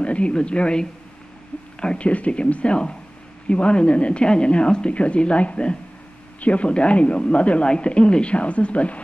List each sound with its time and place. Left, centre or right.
0.0 s speech: left